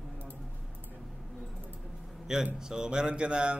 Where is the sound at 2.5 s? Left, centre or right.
Centre.